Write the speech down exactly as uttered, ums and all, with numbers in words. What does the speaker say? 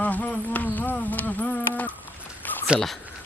चला.